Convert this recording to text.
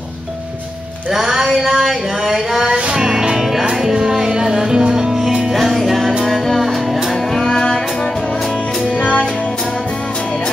来来来来来来来来来来来来来。